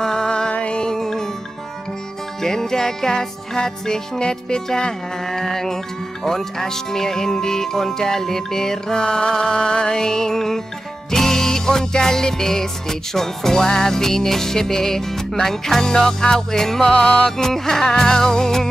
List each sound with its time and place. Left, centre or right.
0.0 s music: centre
0.5 s music: left
0.9 s music: centre
2.4 s music: centre
6.2 s speech: centre
11.1 s music: centre
13.7 s speech: centre
17.0 s music: left
17.4 s speech: centre